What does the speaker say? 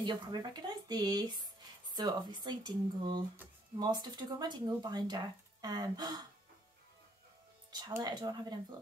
You'll probably recognise this. So obviously Dingle, more stuff to go in my Dingle binder. Charlie, I don't have an envelope.